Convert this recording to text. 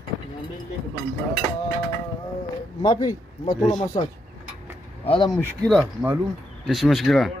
ما في ما طول مساج. هذا مشكلة معلوم. ايش مشكلة؟